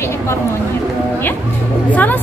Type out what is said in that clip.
Ekor monyet, ya. Salah.